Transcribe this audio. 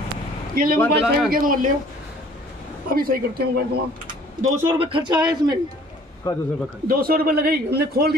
ये ले मोबाइल सही किया तो ले, अभी सही करते हैं मोबाइल तुम्हारा। 200 रुपये खर्चा है इसमें। का 200 रुपये खर्चा? 200 रुपये लगाई हमने खोल।